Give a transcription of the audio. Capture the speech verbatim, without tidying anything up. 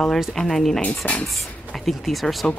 dollars and ninety-nine cents. I think these are so